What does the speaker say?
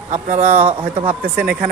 আপনারা হয়তো ভাবতেছেন এখানে।